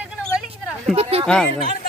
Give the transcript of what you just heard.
ஆ.